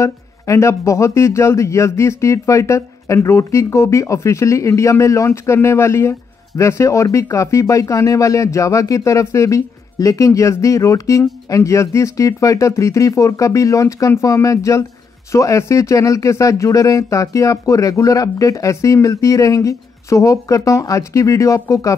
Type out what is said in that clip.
And अब बहुत ही जल्द Yezdi street fighter and road king को भी ऑफिशियली इंडिया में लॉन्च करने वाली है। वैसे और भी काफ़ी बाइक आने वाले हैं जावा की तरफ से भी, लेकिन Yezdi road king and Yezdi street fighter 334 का भी लॉन्च कंफर्म है जल्द। सो ऐसे चैनल के साथ जुड़े रहें ताकि आपको रेगुलर अपडेट ऐसे ही मिलती रहेंगी। सो होप करता हूँ आज की वीडियो आपको काफ़ी।